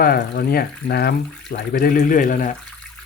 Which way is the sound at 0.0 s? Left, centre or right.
Left.